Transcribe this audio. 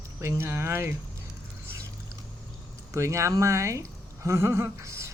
เป็นไง สวยงามไหม?